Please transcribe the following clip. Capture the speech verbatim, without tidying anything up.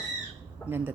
Ganda.